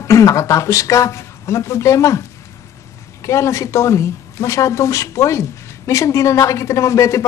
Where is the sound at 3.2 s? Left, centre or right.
Left.